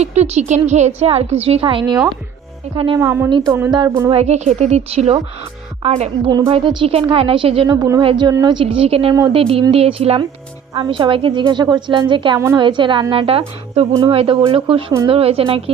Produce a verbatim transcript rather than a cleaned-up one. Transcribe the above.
একটু চিকেন খেয়েছে, আর কিছুই খায়নি ও। এখানে মামুনি তনুদা আর বুনু ভাইকে খেতে দিচ্ছিল। আর বুনু ভাই তো চিকেন খায় না, সেজন্য বুনু ভাইয়ের জন্য চিলি চিকেনের মধ্যে ডিম দিয়েছিলাম। আমি সবাইকে জিজ্ঞাসা করছিলাম যে কেমন হয়েছে রান্নাটা, তো বুনু ভাই তো বললো খুব সুন্দর হয়েছে নাকি।